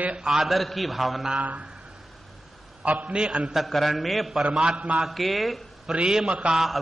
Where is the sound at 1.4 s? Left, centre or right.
Right.